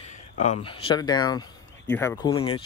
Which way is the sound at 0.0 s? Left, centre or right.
Left.